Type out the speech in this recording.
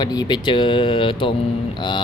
อดีไปเจอตรง